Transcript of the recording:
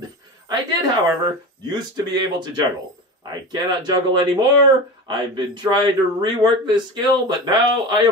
I did, however, used to be able to juggle. I cannot juggle anymore. I've been trying to rework this skill, but now I am